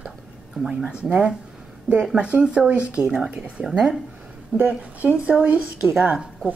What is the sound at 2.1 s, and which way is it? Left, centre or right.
Speech, right.